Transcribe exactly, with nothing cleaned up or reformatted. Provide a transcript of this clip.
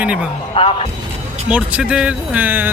Minimum. মসজিদের।